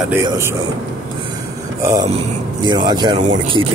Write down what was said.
Idea. So, you know, I kind of want to keep